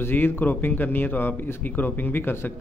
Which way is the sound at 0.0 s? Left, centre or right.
Left.